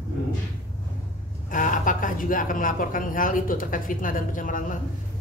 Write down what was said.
Apakah juga akan melaporkan hal itu terkait fitnah dan pencemaran nama?